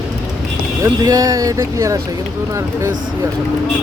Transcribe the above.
এখান থেকে এটা ক্লিয়ার আসে, কিন্তু ওনার ফেস আসে না।